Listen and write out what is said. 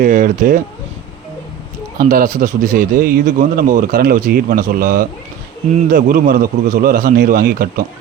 எடுத்து அந்த ரசத்தை சுத்தி செய்து இதுக்கு வந்து நம்ம ஒரு கரண்டில் வச்சு ஹீட் பண்ண சொல்ல இந்த குரு மருந்தை கொடுக்க சொல்ல ரசம் நீர் வாங்கி கட்டும்.